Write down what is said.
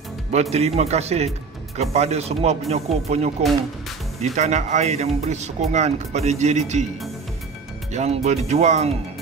Berterima kasih kepada semua penyokong-penyokong di tanah air yang memberi sokongan kepada JDT yang berjuang.